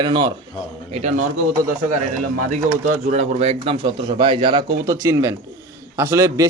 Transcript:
এটা নর, এটা নর কবুতর দর্শক, আর এটা হলো মাদি কবুতর। জোড়াটা পড়বে একদম 1700। ভাই যারা কবুতর চিনবেন আসলে।